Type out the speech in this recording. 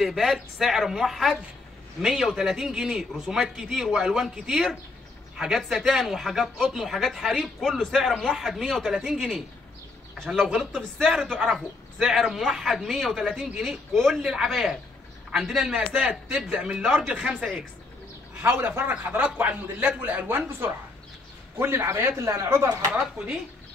استقبال، سعر موحد 130 جنيه، رسومات كتير وألوان كتير، حاجات ستان وحاجات قطن وحاجات حرير، كله سعر موحد 130 جنيه. عشان لو غلطت في السعر تعرفوا، سعر موحد 130 جنيه كل العبايات. عندنا المقاسات تبدا من large ل 5 X. هحاول افرج حضراتكم على الموديلات والألوان بسرعة. كل العبايات اللي هنعرضها لحضراتكم دي.